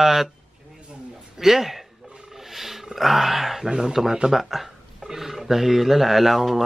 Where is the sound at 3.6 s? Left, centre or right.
Right.